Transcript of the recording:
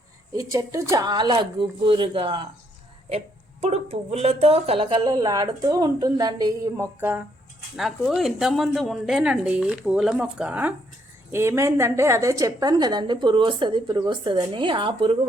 ఈ చెట్టు చాలా గుబురుగా ఎప్పుడు పువ్వులతో కలకలలాడుతూ ఉంటుందండి ఈ మొక్క. నాకు ఇంతకుముందు ఉండేనండి ఈ పూల మొక్క. ఏమైందంటే అదే చెప్పాను కదండి, పురుగు వస్తుంది పురుగు వస్తుందని. ఆ పురుగు.